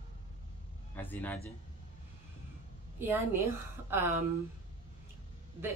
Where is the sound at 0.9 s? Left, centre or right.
Centre.